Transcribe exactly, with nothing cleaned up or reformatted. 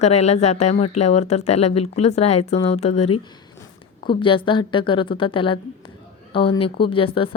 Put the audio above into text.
करायला जात आहे म्हटल्यावर तर त्याला बिलकुलच राहायचं नव्हतं घरी. खूप जास्त हट्ट करत होता. त्याला अहोंनी खूप जास्त.